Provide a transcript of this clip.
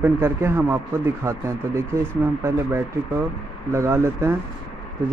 Open करके हम आपको दिखाते हैं। तो देखिए इसमें हम पहले बैटरी को लगा लेते हैं। तो।